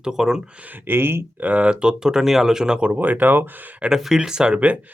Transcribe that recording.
করণ, এই তথ্যটা নিয়ে আলোচনা করব। এটাও একটা ফিল্ড সার্ভে।